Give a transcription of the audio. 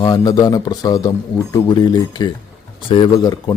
ആ അന്നദാന പ്രസാദം ഊട്ടുപുരയിലേക്ക് സേവകർ.